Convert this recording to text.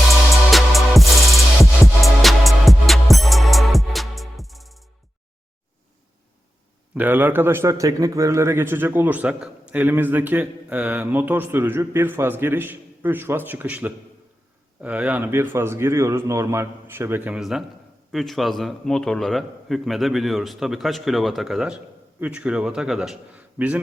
Değerli arkadaşlar, teknik verilere geçecek olursak elimizdeki motor sürücü bir faz giriş, 3 faz çıkışlı. Yani bir faz giriyoruz normal şebekemizden. 3 fazlı motorlara hükmedebiliyoruz. Tabii kaç kilovata kadar? 3 kilovata kadar. Bizim